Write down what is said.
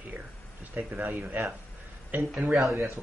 Here. Just take the value of f. And in reality, that's what